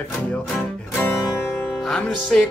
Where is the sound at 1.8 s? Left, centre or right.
Centre.